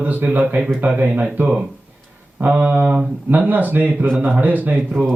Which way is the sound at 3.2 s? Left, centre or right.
Right.